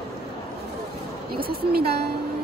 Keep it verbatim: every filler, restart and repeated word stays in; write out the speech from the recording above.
이거 샀습니다.